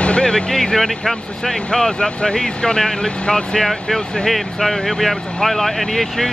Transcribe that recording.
A bit of a geezer when it comes to setting cars up, so he's gone out in Luke's car to see how it feels to him, so he'll be able to highlight any issues.